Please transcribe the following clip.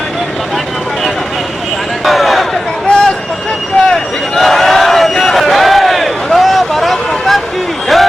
ಕಾಂಗ್ರೆಸ್ ಪಕ್ಷಕ್ಕೆ. ಬೋಲೋ ಭಾರತ್ ಮಾತಾ ಕಿ.